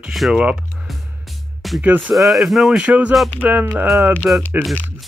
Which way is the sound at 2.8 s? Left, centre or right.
Right.